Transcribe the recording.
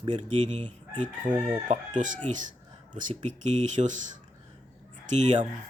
Virgini et homo factus est, crucifixus etiam.